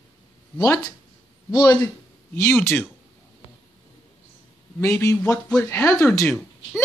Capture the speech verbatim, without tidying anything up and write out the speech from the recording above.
What would you do? Maybe what would Heather do?